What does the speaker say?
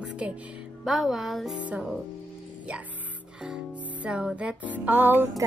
Kay bawal. So yes. So that's all.